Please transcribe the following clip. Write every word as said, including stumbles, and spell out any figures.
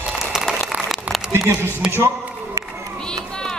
Ты держишь смычок.